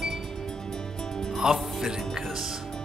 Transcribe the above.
Aferin kız.